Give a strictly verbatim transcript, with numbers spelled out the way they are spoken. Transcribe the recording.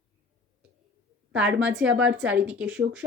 তার মাঝে আবার চারিদিকে শোক।